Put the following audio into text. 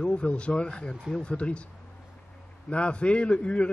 Zoveel zorg en veel verdriet. Na vele uren.